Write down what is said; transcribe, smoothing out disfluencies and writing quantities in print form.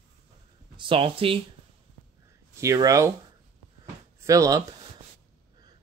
Salty, Hero, Philip,